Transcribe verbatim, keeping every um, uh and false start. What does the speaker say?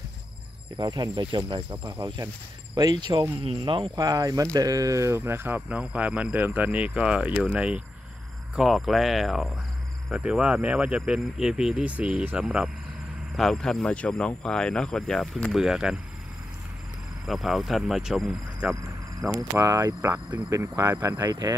จะพาท่านไปชมอะไรก็พาท่านไปชมน้องควายเหมือนเดิมนะครับ น้องควายเหมือนเดิมตอนนี้ก็อยู่ใน คอกแล้ว ก็ถือว่าแม้ว่าจะเป็น อี พี ที่สี่สำหรับ พาท่านมาชมน้องควายเนาะก็อย่าเพิ่งเบื่อกัน เราพาท่านมาชมกับน้องควายปลักซึ่งเป็นควายพันธุ์ไทยแท้